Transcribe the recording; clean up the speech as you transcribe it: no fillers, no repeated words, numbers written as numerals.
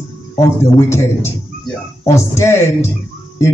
of the wicked, or stand.